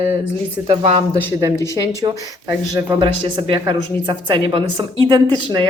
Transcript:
Zlicytowałam do 70, także wyobraźcie sobie, jaka różnica w cenie, bo one są identyczne.